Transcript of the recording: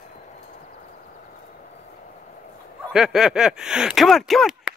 Come on, come on.